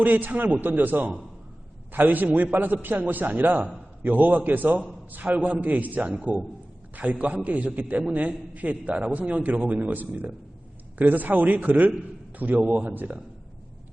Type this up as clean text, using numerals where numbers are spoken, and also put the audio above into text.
사울이 창을 못 던져서 다윗이 몸이 빨라서 피한 것이 아니라 여호와께서 사울과 함께 계시지 않고 다윗과 함께 계셨기 때문에 피했다라고 성경은 기록하고 있는 것입니다. 그래서 사울이 그를 두려워한지라.